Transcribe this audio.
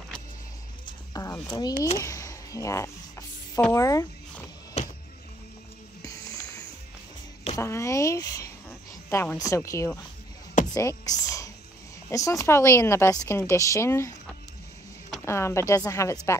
3, I got 4, 5. That one's so cute. 6. This one's probably in the best condition, but doesn't have its back.